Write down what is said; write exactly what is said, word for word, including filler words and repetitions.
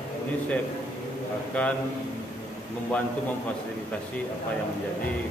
UNICEF akan membantu memfasilitasi apa yang menjadi.